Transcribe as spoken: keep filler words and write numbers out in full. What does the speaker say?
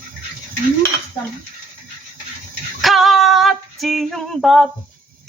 갓 지은 밥.